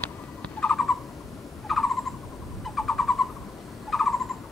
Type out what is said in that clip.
(no speech)